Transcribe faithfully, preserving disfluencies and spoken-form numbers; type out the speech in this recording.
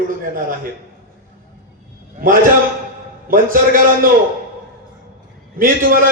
निवडून येणार आहेत. माझ्या मंचरकरांनो, मी तुम्हाला.